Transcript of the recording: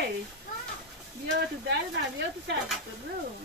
بیا تو در من، بیا تو سر.